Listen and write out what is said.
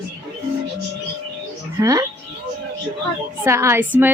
Ha? Sen, İsmail.